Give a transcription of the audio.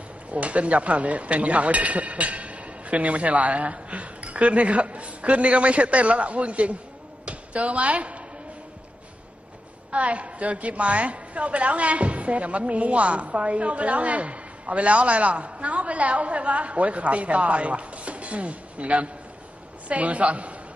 โอ้เต้นยับขนาดนี้ เต้นยับ น้ำหนักไม่ ขึ้นนี่ไม่ใช่ลายนะฮะ ขึ้นนี่ก็ไม่ใช่เต้นแล้วล่ะพูดจริง เจอไหม อะไร เจอกิฟไหม เอาไปแล้วไง อย่ามามั่ว เอาไปแล้วไง เอาไปแล้วอะไรล่ะ น้องเอาไปแล้วโอเคปะ โอ้ยขา ตี แขน ตาย สั่นว่ะ เหมือนกัน เซ็ง มือสั่น